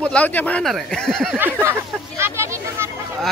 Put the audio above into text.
Rumput lautnya mana, Rek? Ada di depan.